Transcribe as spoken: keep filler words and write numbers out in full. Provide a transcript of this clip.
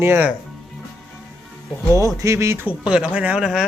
เนี่ย โอ้โห ทีวีถูกเปิดเอาไว้แล้วนะฮะ